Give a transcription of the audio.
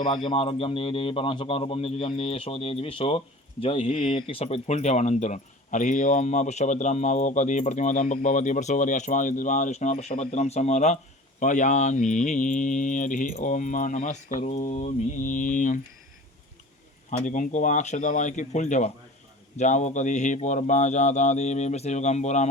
भाग्यमारोग्यं देवी देवी परमसुखरूपं निजं देशो देवी विशो जय ही. एक एक सफेद फुल ठेवा नंतर. हरि ओम पुष्पपत्रं वो कधी प्रतिमदं भगवती परसोवरी अश्वायुद्वारिष्णु पुष्पपत्रं समर्पयामि. हरि ओम नमस्करोमि. आधी कुंकुम अक्षता एक फुल ठेवा. जावो कधीही पोरबा जाता देवी श्रीगंपुरा.